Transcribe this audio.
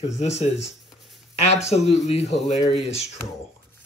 Because this is absolutely hilarious troll.